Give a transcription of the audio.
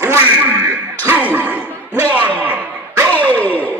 3, 2, 1, go!